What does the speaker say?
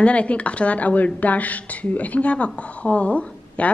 And then I think after that I will dash to, I think I have a call. Yeah, I